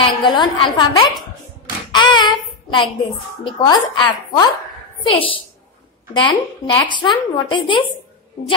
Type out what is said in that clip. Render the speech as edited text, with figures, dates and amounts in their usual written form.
Angle on alphabet F like this, because F for fish. Then next one, what is this?